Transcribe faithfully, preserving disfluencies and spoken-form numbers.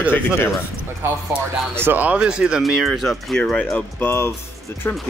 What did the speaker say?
Take the camera. Like how far down they So obviously the mirror is up here right above the trim piece.